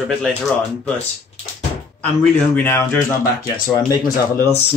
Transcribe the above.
A bit later on, but I'm really hungry now and Joe's not back yet, so I'm making myself a little snack.